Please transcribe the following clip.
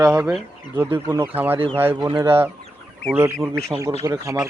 হবে। যদি কোনো খামারি ভাই বোনেরা পুলেট মুরগি সংগ্রহ করে খামার।